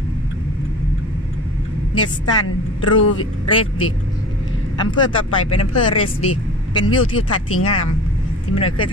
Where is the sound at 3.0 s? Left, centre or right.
Left.